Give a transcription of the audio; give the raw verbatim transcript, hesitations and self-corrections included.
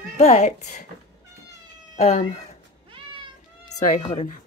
But, um, sorry, hold on.